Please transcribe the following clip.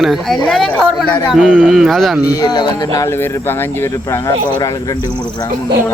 எல்லாரையும் கவர் பண்ணுறாங்க. அதான். இல்லை வந்து 4 பேர் இருப்பாங்க, 5 பேர் இருப்பாங்க. அப்போ ஒரு ஆளுக்கு 2 கொடுக்குறாங்க, 3.